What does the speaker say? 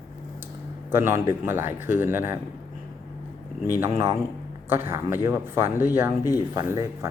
ก็นอนดึกมาหลายคืนแล้วนะ มีน้องๆก็ถามมาเยอะว่าฝันหรือยังพี่ฝันเลขฝัน